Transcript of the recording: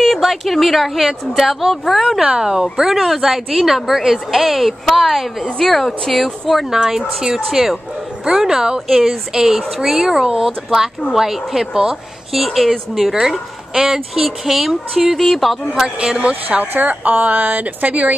We'd like you to meet our handsome devil, Bruno. Bruno's ID number is A5024922. Bruno is a 3-year-old black and white pit bull. He is neutered, and he came to the Baldwin Park Animal Shelter on February